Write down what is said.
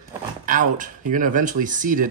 out. You're gonna eventually seat it.